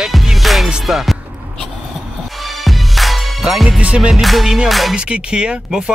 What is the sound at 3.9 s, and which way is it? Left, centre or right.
Music, centre.